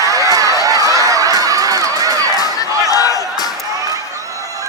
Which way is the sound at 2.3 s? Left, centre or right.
Left.